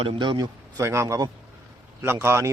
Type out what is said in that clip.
เดิมๆอยู่สวยงามครับผม หลังคานี้